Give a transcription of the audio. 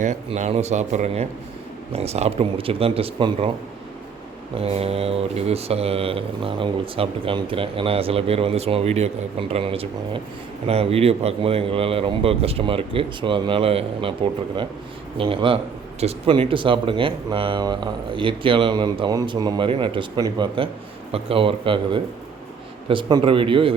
நானும் சாப்பிட்றேங்க. நாங்கள் சாப்பிட்டு முடிச்சுட்டு தான் டெஸ்ட் பண்ணுறோம். ஒரு இது நானும் உங்களுக்கு சாப்பிட்டு காமிக்கிறேன். ஏன்னா சில பேர் வந்து சும்மா வீடியோ பண்ணுறேன்னு நினச்சிப்பாங்க. ஏன்னா வீடியோ பார்க்கும்போது எங்களால் ரொம்ப கஷ்டமாக இருக்குது. ஸோ அதனால் நான் போட்டிருக்கிறேன். நீங்கள் தான் டெஸ்ட் பண்ணிவிட்டு சாப்பிடுங்க. நான் இயற்கையாளன் தவன் சொன்ன மாதிரி நான் டெஸ்ட் பண்ணி பார்த்தேன், பக்கா ஒர்க் ஆகுது. டெஸ்ட் பண்ணுற வீடியோ இது.